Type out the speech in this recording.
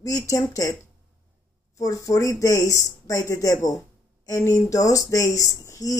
Be tempted for 40 days by the devil, and in those days he